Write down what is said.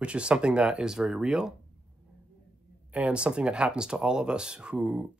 which is something that is very real and something that happens to all of us who